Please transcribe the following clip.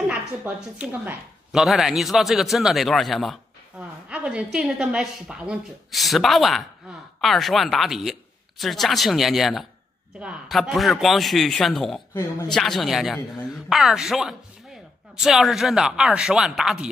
拿纸包纸钱个卖。老太太，你知道这个真的得多少钱吗？啊，俺个人真的得卖18万纸。 18万，啊， 20万打底，这是嘉庆年间的，这个它不是光绪宣统，嘉庆年间，20万，这要是真的，20万打底。